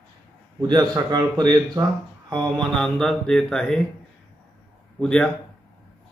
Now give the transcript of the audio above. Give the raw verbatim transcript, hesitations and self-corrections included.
उद्या सकाळपर्यंतचा हवामान अंदाज देत आहे. उद्या.